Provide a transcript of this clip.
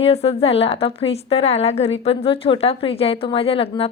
असंच झालं. आता फ्रीज तर आला घरी, पण जो छोटा फ्रीज आहे तो माझ्या लग्नात.